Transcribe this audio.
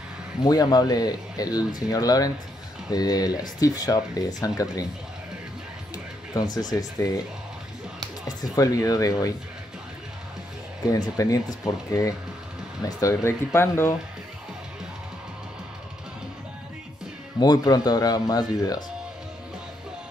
Muy amable el señor Laurent de la Steve Shop de San Catrín. Entonces, este fue el video de hoy. Quédense pendientes porque me estoy reequipando. Muy pronto habrá más videos.